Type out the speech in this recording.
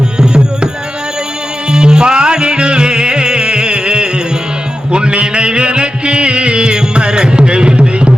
பாடிடுவே உன் நினைவெனக்கு மறக்கவில்லை.